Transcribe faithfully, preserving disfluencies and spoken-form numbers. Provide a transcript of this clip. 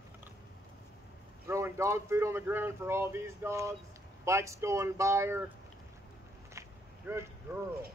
Throwing dog food on the ground for all these dogs. Bikes going by her. Good girl.